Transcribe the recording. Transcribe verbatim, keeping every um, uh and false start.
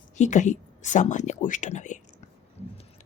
ही काही सामान्य गोष्ट नव्हे.